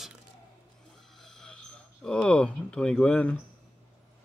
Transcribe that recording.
Oh, Tony Gwynn.